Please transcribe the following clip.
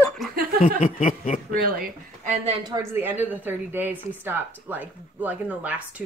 Really. And then towards the end of the 30 days, he stopped, like in the last 2